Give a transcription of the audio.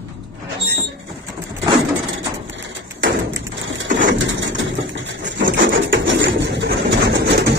(no speech)